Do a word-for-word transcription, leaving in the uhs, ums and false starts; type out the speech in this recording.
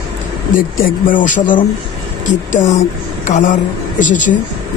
দেখতে একবারে অসাধারণ। কেকটা কালার এসেছে।